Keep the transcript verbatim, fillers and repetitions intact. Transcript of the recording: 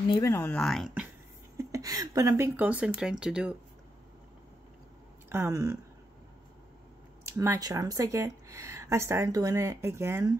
Even online. But I've been concentrating to do um my charms again. I started doing it again.